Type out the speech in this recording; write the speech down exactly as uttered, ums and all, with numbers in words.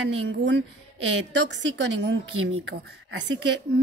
Ningún eh, tóxico, ningún químico. Así que